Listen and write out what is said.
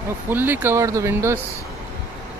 Fully covered the windows.